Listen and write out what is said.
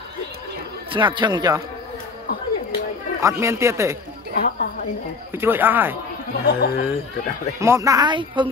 ស្ងាត់ឈឹងចុះអត់មានទៀតទេ អស់អី ពីជ្រួចអស់ហើយ ទៅដាក់ មកដាក់ហើយភឹង។